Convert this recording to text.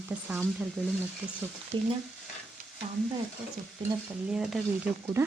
ಸಾಂಬಾರುಗಳು ಮತ್ತು ಸೊಪ್ಪಿನ ಸಾಂಬಾರು ಅಥವಾ ಸೊಪ್ಪಿನ ಪಲ್ಯದ ವೀಡಿಯೋ ಕೂಡ.